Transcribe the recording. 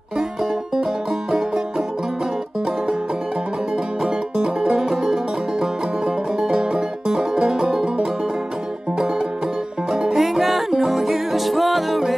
Ain't got no use for the